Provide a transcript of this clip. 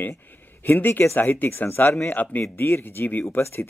हिंदी के साहित्यिक संसार में अपनी दीर्घजीवी उपस्थिति।